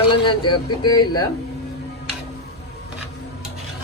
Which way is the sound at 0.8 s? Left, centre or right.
Centre.